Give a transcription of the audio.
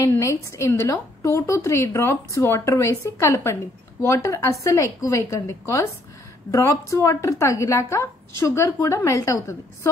And next ఇందులో 2 to 3 drops water వేసి కలపండి. వాటర్ అస్సలు ఎక్కువ వేయకండి, cause drops water తగిలాక sugar కూడా మెల్ట్ అవుతుంది. సో